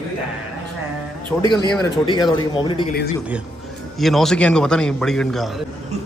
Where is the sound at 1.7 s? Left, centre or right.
Centre.